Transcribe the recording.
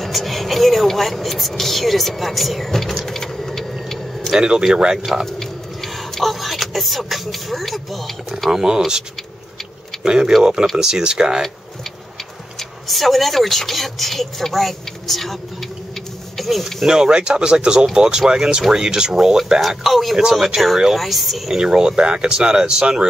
And you know what? It's cute as a bug's ear. And it'll be a ragtop. Oh, it's so convertible. Almost. Maybe I'll open up and see the sky. So in other words, you can't take the ragtop. I mean, no, ragtop is like those old Volkswagens where you just roll it back. Oh, you roll it back. It's a material. I see. And you roll it back. It's not a sunroof.